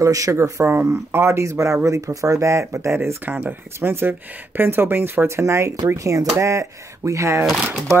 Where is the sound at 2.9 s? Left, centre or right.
Right.